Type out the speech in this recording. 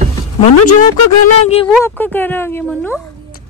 मनु जो आपका घर आ गया, वो आपका घर आ गया मनु।